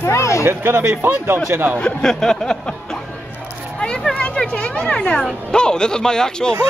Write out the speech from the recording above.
It's going to be fun, don't you know? Are you from entertainment or no? No, this is my actual voice.